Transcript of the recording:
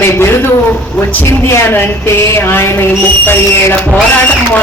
బిరుదు వచ్చింది అని అంటే ఆయన ఈ 30 ఏళ్ల పోరాటం.